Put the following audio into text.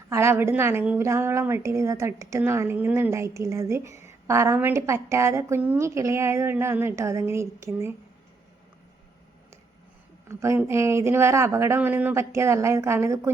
ആളവിടുന്ന് അനങ്ങൂല എന്നുള്ള മട്ടിൽ ഇതാ തൊട്ടിട്ടൊന്നും അനങ്ങുന്നുണ്ടായിട്ടില്ല. അത് പാറാൻ വേണ്ടി പറ്റാതെ കുഞ്ഞു കിളിയായത് കൊണ്ടാണ് കേട്ടോ അതങ്ങനെ ഇരിക്കുന്നത്. അപ്പം ഇതിന് വേറെ അപകടം അങ്ങനെയൊന്നും പറ്റിയതല്ല, കാരണം ഇത്.